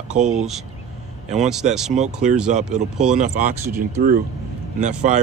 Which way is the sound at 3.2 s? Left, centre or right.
Right.